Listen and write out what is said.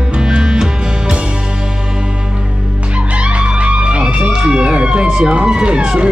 Oh, thank you. All right, thanks, y'all. Thanks.